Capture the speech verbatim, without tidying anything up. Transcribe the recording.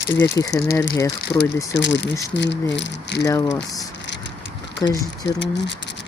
В яких енергіях пройде сьогоднішній день для вас? Покажіть, руни.